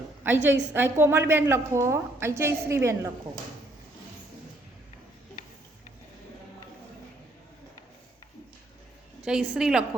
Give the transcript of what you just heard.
અહીં કોમલબેન લખો, અહીં જયશ્રીબેન લખો. જયશ્રી લખો.